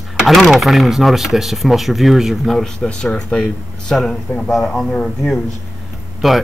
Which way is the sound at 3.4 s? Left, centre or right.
Centre.